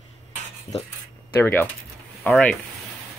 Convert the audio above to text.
There we go. All right.